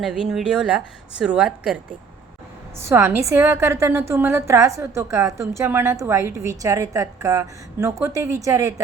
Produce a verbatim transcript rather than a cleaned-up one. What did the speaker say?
नवीन व्हिडिओला सुरुवात करते. स्वामी सेवा करताना तुम्हाला त्रास होतो का? तुमच्या मनात वाईट विचार येतात का? नको ते विचार येतात?